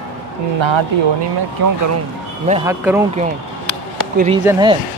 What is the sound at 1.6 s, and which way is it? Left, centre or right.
Speech, right.